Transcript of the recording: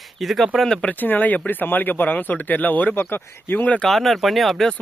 இதுக்கப்புறம் அந்த பிரச்சனையெல்லாம் எப்படி சமாளிக்க போறாங்கன்னு சொல்லிட்டு தெரியல. ஒரு பக்கம் இவங்களை கார்னர் பண்ணி அப்படியே.